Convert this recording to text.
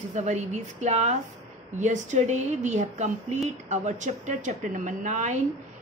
This is our EVS class. Yesterday we have complete our chapter number 9.